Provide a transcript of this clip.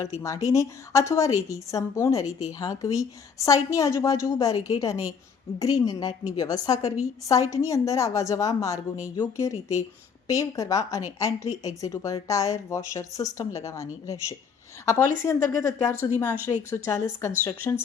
કરતી માટીને અથવા રેતી સંપૂર્ણ રીતે હાંકવી, સાઇટની આજુબાજુ બેરિકેડ અને ગ્રીન નેટની વ્યવસ્થા કરવી, સાઇટની અંદર આવવા જવા માર્ગોને યોગ્ય રીતે પેવ કરવા અને એન્ટ્રી એક્ઝિટ ઉપર tyre washer system લગાવવાની રહેશે. આ પોલિસી અંતર્ગત અત્યાર સુધીમાં આશરે 140 કન્સ્ટ્રક્શન.